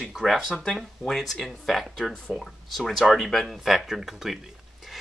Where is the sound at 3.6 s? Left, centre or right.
Centre.